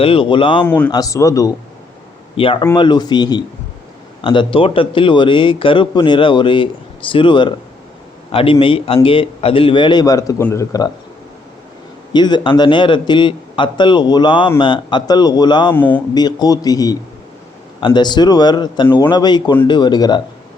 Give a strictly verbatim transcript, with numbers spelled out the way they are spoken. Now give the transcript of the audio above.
குலாமுன் அஸ்வது யஅமலு ஃபீஹி, அந்த தோட்டத்தில் ஒரு கருப்பு நிற ஒரு சிறுவர் அடிமை அங்கே அதில் வேலை பார்த்து கொண்டிருக்கிறார். இது அந்த நேரத்தில் அத்தல் குலாம அத்தல் குலாமு பி கூத்திஹி, அந்த சிறுவர் தன் உணவை கொண்டு வருகிறார்.